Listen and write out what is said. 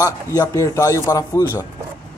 E apertar aí o parafuso, ó.